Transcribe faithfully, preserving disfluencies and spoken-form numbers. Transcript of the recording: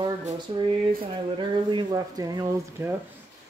Groceries, and I literally left Daniel's gifts.